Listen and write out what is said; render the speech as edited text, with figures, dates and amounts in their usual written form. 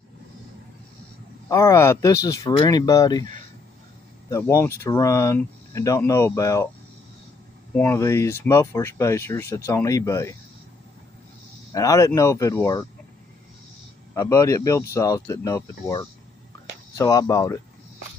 Alright, this is for anybody that wants to run and don't know about one of these muffler spacers that's on eBay. And I didn't know if it'd work. My buddy at Buildsauce didn't know if it'd work. So I bought it.